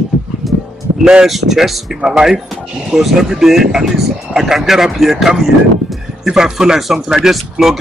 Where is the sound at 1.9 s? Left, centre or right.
Centre.